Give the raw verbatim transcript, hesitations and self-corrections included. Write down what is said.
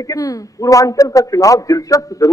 लेकिन पूर्वांचल का चुनाव दिलचस्प जरूर।